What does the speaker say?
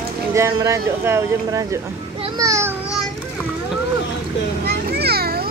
Jangan merajuk kau, jangan merajuk. Gak mau, gak mau. Gak mau.